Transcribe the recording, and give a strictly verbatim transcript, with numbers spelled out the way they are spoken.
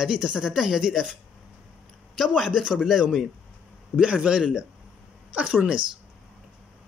هذه ستنتهي هذه الآفة. كم واحد بيكفر بالله يوميا وبيحلف بغير الله؟ أكثر الناس.